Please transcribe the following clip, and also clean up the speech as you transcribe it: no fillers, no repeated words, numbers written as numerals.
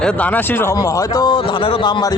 ধানের শীষ হয়তো ধানেরও দাম বাড়ি।